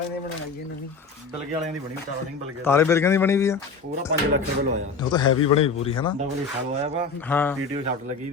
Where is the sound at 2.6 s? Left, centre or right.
Centre.